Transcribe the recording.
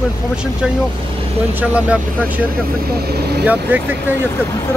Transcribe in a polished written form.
Information चाहिए हो तो इंशाल्लाह मैं आपके साथ शेयर कर सकता हूँ। ये आप देख सकते हैं, ये इसका दूसरा।